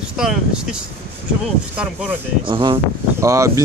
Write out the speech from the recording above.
Живу в старом городе. Ага. А.